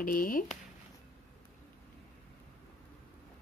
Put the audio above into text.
Ready.